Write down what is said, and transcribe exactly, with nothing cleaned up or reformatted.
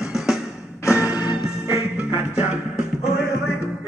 Eh kacang, oe oe.